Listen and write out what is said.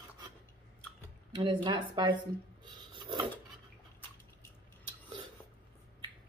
And it's not spicy.